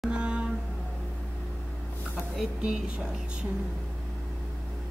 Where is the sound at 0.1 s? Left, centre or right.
Centre.